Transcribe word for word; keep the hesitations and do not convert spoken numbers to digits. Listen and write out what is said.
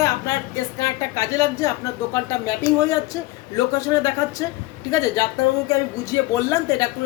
আপনার স্ক্যানারটা কাজে লাগছে, আপনার দোকানটা ম্যাপিং হয়ে যাচ্ছে, লোকেশনে দেখাচ্ছে, ঠিক আছে? ডাক্তারবাবুকে আমি বুঝিয়ে বললাম, তাই ডাক্তার।